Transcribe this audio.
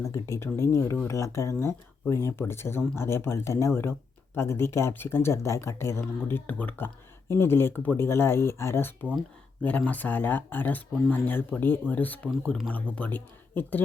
കിട്ടിയിട്ടുണ്ട്. ഇനി ഒരു ഉരുളക്കിഴങ്ങ് പുഴുങ്ങി പൊടിച്ചതും അതേപോലെ തന്നെ ഒരു പകുതി ക്യാപ്സിക്കം ചെറുതായി കട്ട് ചെയ്തതും കൂടി ഇട്ട് കൊടുക്കാം. ഇനി ഇതിലേക്ക് പൊടികളായി അര സ്പൂൺ ഗരം മസാല, അര സ്പൂൺ മഞ്ഞൾപ്പൊടി, 1 സ്പൂൺ കുരുമുളക് പൊടി, ഇത്രയും.